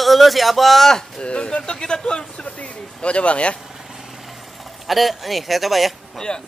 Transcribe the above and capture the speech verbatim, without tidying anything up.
Ulu si Abah. Tentu kita tuh harus seperti ini. Coba coba Bang ya. Ada nih, saya coba ya. Iya.